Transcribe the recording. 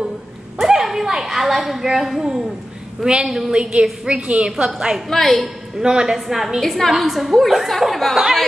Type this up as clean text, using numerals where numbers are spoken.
What the hell be like, I like a girl who randomly get freaky in public, like knowing that's not me. It's not me. So who are you talking about?